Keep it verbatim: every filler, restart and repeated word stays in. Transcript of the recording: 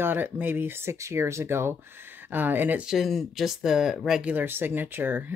Got it maybe six years ago, uh, and it's in just the regular signature.